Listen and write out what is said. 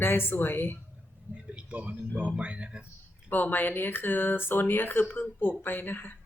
ได้สวย นี่เป็นอีกบ่อหนึ่งบ่อใหม่นะครับ บ่อใหม่อันนี้คือโซนนี้คือเพิ่งปลูกไปนะคะ